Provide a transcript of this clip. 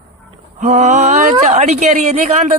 ആ, ചാടിക്കേറിയല്ലേ കാന്ത.